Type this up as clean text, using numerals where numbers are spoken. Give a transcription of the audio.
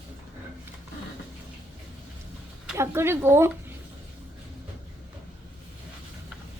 자, 그리고.